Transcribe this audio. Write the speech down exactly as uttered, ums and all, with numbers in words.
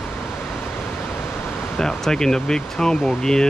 Without taking the big tumble again.